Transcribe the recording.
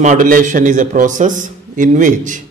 Modulation is a process in which